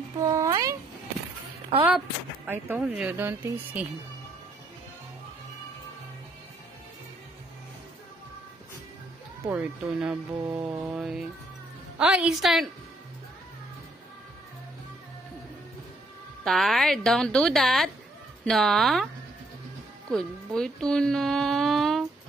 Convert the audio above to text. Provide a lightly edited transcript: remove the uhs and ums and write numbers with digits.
Boy. Up! I told you, don't tease him. Poor Tuna boy. Oh, Eastern. Tar, don't do that. No. Good boy, Tuna.